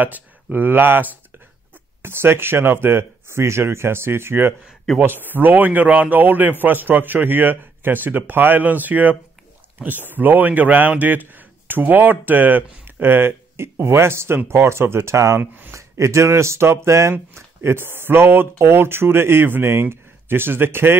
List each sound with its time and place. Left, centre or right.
0.0 s speech: right